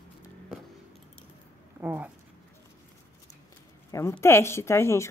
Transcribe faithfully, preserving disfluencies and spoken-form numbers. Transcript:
Ó. É um teste, tá, gente?